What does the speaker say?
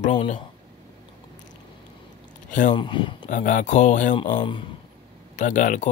Broner. Him, I gotta call him. I gotta call.